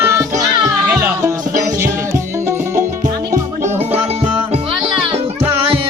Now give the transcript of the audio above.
আমি ও আল্লাহ, কোথায়?